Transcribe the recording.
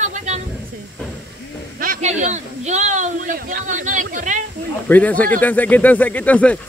Pues, que yo lo pongo no de correr. Cuídense, quítense, quítense, quítense.